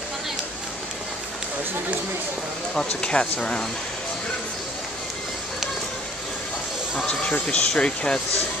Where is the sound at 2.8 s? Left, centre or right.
Centre.